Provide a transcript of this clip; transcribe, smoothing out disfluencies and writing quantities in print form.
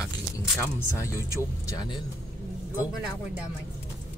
Aking income sa YouTube channel. Huwag mo na ako damay.